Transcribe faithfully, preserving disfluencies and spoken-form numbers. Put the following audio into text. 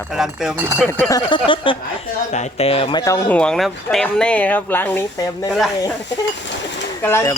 กำลังเติมอยู่ สายเติมไม่ต้องห่วงนะ เต็มแน่ครับรังนี้เต็มแน่ กำลัง